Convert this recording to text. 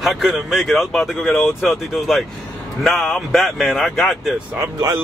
I couldn't make it. I was about to go get a hotel. Tito was like, nah, I'm Batman. I got this. I